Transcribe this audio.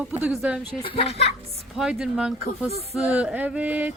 Bak bu da güzelmiş Esma. Spider-Man kafası. Evet.